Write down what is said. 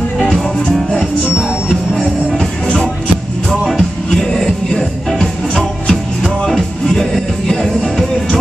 Talk to that, you might get mad. Talk to your daughter, yeah, yeah. Talk to your daughter, yeah, yeah.